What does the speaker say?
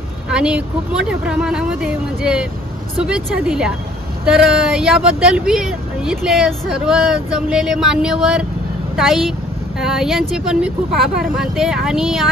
आणि खूप मोठ्या प्रमाणामध्ये म्हणजे शुभेच्छा दिल्या. तर याबद्दल बी इथले सर्व जमलेले मान्यवर ताई यांचे पण मी खूप आभार मानते. आणि.